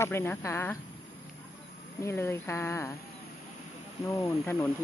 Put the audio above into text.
เลยนะคะ นี่เลยค่ะ นู่นถนนที่